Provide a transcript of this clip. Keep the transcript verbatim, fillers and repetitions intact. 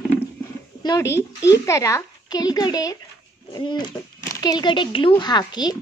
ನೋಡಿ, ಈ ಥರ ಕೆಳಗಡೆ ಕೆಳಗಡೆ ಗ್ಲೂ ಹಾಕಿ.